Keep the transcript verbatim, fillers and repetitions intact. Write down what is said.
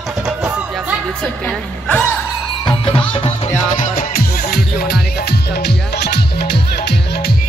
जैसे कि आप सब देख सकते हैं, यहाँ पर वो वीडियो बनाने का सिस्टम भी है, देख सकते हैं।